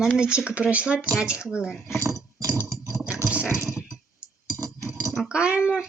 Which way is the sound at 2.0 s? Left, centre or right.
Right.